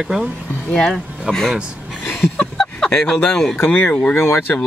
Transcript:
Background? Yeah. God bless. Hey, hold on. Come here. We're gonna watch a vlog.